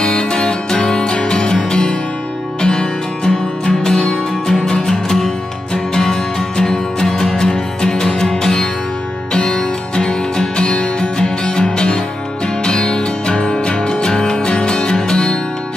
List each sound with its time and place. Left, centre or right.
0.0 s music: left